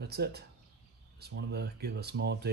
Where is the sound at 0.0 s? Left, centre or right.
Right.